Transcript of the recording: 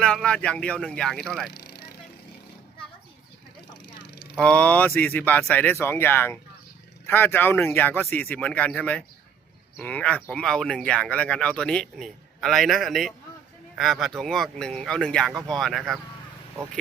ราดอย่างเดียวหนึ่งอย่างนี่เท่าไหร่ อ๋อ40 บาทใส่ได้สองอย่าง ถ้าจะเอาหนึ่งอย่างก็40เหมือนกันใช่ไหม อ่ะผมเอาหนึ่งอย่างก็แล้วกันเอาตัวนี้นี่ อะไรนะอันนี้ ผัดถั่วงอกหนึ่งเอาหนึ่งอย่างก็พอนะครับ โอเค